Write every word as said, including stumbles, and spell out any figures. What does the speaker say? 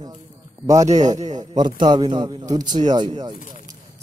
ഭാര്യയെ ഭർത്താവിന് തീർച്ചയായും.